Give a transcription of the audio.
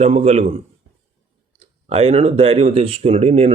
శ్రమ కలుగును. అయినను ధైర్యం తెచ్చుకునుడి, నేను.